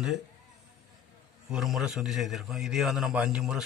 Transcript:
ஒரு முறை சுத்தி செய்திருக்கோம். இதே வந்து நம்ம 5 முறை.